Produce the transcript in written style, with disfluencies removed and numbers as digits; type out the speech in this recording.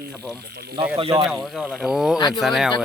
ครับผม นอกก็ยอด โอ้เอิ้น Channel.